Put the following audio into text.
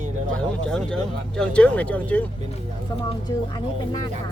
เจิงเจิงเจิงเจิงจึงเนี่ยเจิงจึง สมองจึงอันนี้เป็นหน้าขา